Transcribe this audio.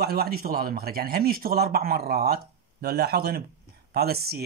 واحد واحد يشتغل هذا المخرج، يعني هم يشتغل أربع مرات. لو نلاحظ هنا بهذا ال.